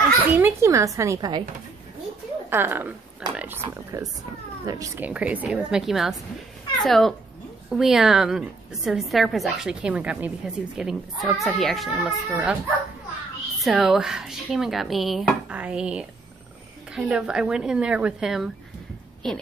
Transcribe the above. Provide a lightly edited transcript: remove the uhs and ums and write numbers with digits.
I see Mickey Mouse, honey pie. Me too. I might just move because they're just getting crazy with Mickey Mouse. So his therapist actually came and got me because he was getting so upset he actually almost threw up. So she came and got me. I went in there with him and